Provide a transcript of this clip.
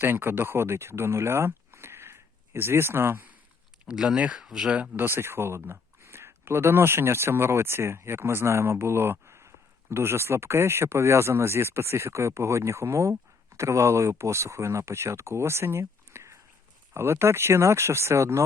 Частенько доходить до нуля. І, звісно, для них вже досить холодно. Плодоношення в цьому році, як ми знаємо, було дуже слабке, що пов'язано зі специфікою погодних умов, тривалою посухою на початку осені. Але так чи інакше, все одно.